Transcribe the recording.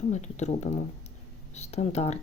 Що ми тут робимо? Стандарт.